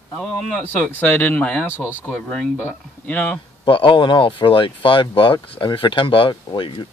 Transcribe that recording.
Oh, I'm not so excited. My asshole's quivering, but you know. But all in all, for like $5, I mean for $10, wait, you,